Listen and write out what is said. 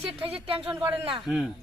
Tension করেন না।